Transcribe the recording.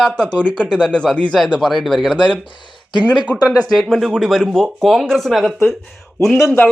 തൊലിക്കെട്ടി തന്നെ സതീശ എന്ന് പറയേണ്ടി വരികയാണ്. എന്തായാലും കിങ്ങിണിക്കുട്ടന്റെ സ്റ്റേറ്റ്മെന്റ് കൂടി വരുമ്പോൾ കോൺഗ്രസിനകത്ത് ഉന്തും.